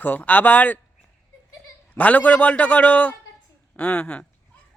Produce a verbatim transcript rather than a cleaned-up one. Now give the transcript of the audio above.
আবার ভালো করে বলটা করো। হ্যাঁ হ্যাঁ।